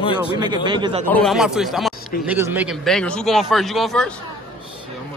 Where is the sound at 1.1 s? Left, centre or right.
Centre.